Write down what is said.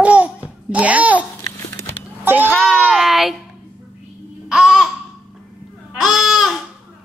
Yeah. Say hi.